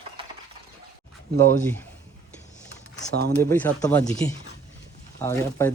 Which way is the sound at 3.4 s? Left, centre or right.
Centre.